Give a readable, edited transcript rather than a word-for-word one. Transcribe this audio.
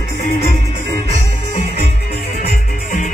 (no speech)